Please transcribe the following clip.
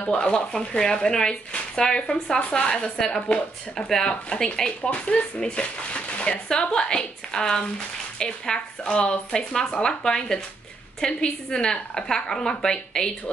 I bought a lot from Korea, but anyways, so from Sasa, as I said, I bought about, I think, 8 boxes. Let me check. Yeah, so I bought 8 packs of face masks. I like buying the 10 pieces in a pack. I don't like buying 8 or